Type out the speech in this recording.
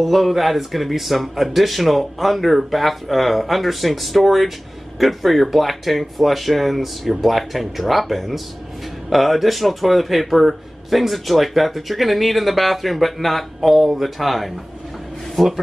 Below that is going to be some additional under sink storage. Good for your black tank flush-ins, your black tank drop-ins, additional toilet paper, things that you like that you're going to need in the bathroom, but not all the time. Flip it.